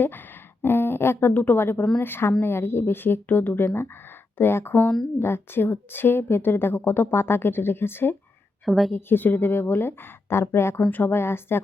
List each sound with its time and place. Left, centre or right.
0.6 s a woman's voice: left
8.6 s speech: centre
9.0 s a woman's voice: left
10.8 s a woman's voice: left
11.1 s a woman's voice: left